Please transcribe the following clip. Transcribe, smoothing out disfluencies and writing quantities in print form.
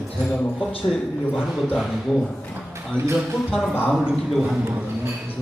제가 뭐 껍치려고 하는 것도 아니고 이런 골프하는 마음을 느끼려고 하는 거거든요. 그래서.